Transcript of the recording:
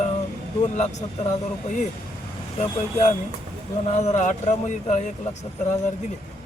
2,70,000 रुपये येईल. त्यापैकी आम्ही 2018मध्ये त्याला 1,70,000 दिले.